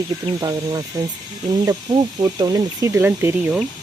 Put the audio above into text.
இருக்குதுன்னு பார்க்குறீங்களா ஃப்ரெண்ட்ஸ்? இந்த பூ பூத்தோடனே இந்த சீடுலாம் தெரியும்.